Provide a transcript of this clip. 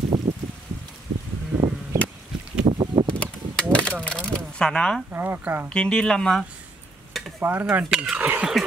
சனா அக்கா கிண்டிடலாமா? பாருங்க ஆண்டி.